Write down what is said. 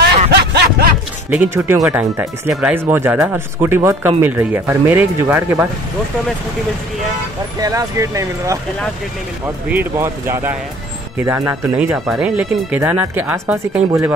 लेकिन छुट्टियों का टाइम था इसलिए प्राइस बहुत ज़्यादा और स्कूटी बहुत कम मिल रही है। पर मेरे एक जुगाड़ के बाद दोस्तों हमें स्कूटी मिल चुकी है और कैलाश गेट नहीं मिल रहा। कैलाश गेट नहीं मिल रहा और भीड़ बहुत ज़्यादा है। केदारनाथ तो नहीं जा पा रहे हैं, लेकिन केदारनाथ के आसपास ही कहीं भोले बाबा।